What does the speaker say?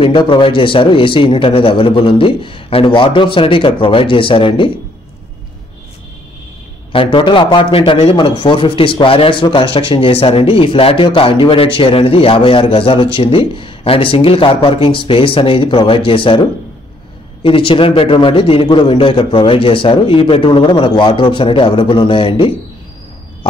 Window provide చేశారు. AC unit అనేది available ఉంది. అండ్ వార్డ్రోబ్స్ అనేది ఇక్కడ ప్రొవైడ్ చేశారండి. And total apartment అనేది మనకు 450 స్క్వేర్ యార్డ్స్లో కన్స్ట్రక్షన్ చేశారండి. ఈ ఫ్లాట్ యొక్క అన్డివైడెడ్ షేర్ అనేది 56 గజాలు వచ్చింది. And single car parking space అనేది ప్రొవైడ్ చేశారు. ఇది చిల్డ్రన్ బెడ్రూమ్ అండి. దీనికి కూడా విండో ఇక్కడ ప్రొవైడ్ చేశారు. ఈ బెడ్రూమ్లో కూడా మనకు వార్డ్రోబ్స్ అనేవి అవైలబుల్ ఉన్నాయండి.